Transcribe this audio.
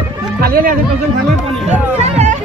खाली ले कम से कम।